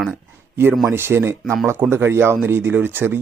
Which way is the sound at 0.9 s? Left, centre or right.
Right.